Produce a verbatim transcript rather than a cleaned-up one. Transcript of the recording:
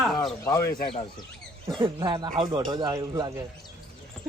ભાવ એ સાઈડ આવશે. ના ના, હાવ દોઢો જ આવે એવું લાગે.